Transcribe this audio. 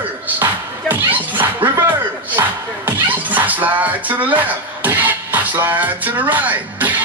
Reverse. Slide to the left. Slide to the right.